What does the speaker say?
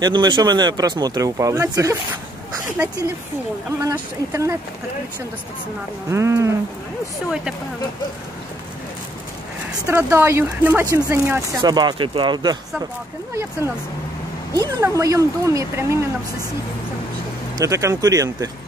Я думаю, що в мене просмотры упали. На телефон. На телефон. А в мене ж інтернет підключен до стаціонарного телефону. Ну все, і тепер страдаю, нема чим зайнятися. Собаки, правда. Собаки. Ну, я це назву. Именно в моєму домі, прям именно в сусідів. Це вообще. Это конкуренты.